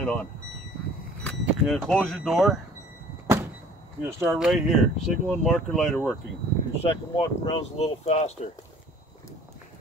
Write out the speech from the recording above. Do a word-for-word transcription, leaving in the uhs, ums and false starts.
On. You're gonna close your door. You're gonna start right here. Signal and marker light are working. Your second walk around is a little faster.